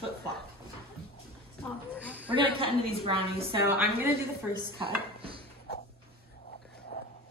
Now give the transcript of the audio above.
Flip flop. We're gonna cut into these brownies, so I'm gonna do the first cut.